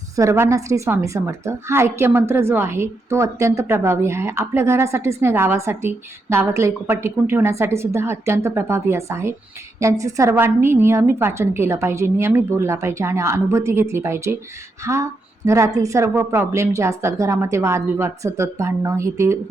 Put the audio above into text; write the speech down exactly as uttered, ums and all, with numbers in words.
सर्वांना श्री स्वामी समर्थ. हा ऐक्यमंत्र जो आहे तो अत्यंत प्रभावी आहे. आपल्या घरासाठीच नाही, गावासाठी, गावातला एकोपा टिकून ठेवण्यासाठी सुद्धा हा अत्यंत प्रभावी असा आहे. यांचं सर्वांनी नियमित वाचन केलं पाहिजे, नियमित बोलला पाहिजे आणि अनुभूती घेतली पाहिजे. हा घरातील सर्व प्रॉब्लेम जे असतात, घरामध्ये वादविवाद, सतत भांडणं हे ते.